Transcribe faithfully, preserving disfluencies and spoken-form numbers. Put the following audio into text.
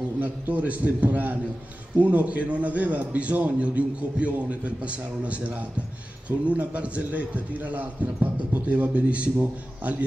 Un attore estemporaneo, uno che non aveva bisogno di un copione per passare una serata, con una barzelletta tira l'altra poteva benissimo allietare.